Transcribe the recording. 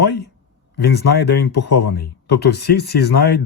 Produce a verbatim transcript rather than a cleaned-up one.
Ной, він знає, де він похований. Тобто всі всі знають,